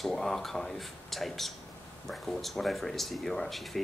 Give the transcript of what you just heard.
Or archive tapes, records, whatever it is that you're actually feeding.